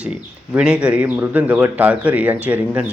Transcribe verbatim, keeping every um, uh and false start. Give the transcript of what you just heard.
विणेकरी, मृदुंग व टाळकरी यांचे रिंगण.